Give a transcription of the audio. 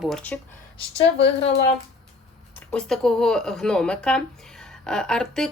Наборчик. Ще виграла ось такого гномика. Артикул.